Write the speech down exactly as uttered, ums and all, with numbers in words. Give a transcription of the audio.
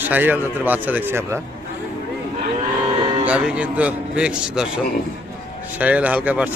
শাহিওয়াল জাতের বাচ্চা দেখছি আমরা। গাভি কিন্তু মিক্স দর্শক, শাহিওয়াল হালকা পার্সেন্ট।